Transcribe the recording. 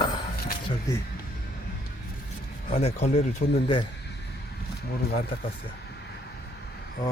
저기 안에 걸레를 줬는데 모르고 안타깝어요.